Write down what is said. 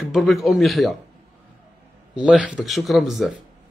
كبر بك ام يحيى، الله يحفظك، شكرا بزاف.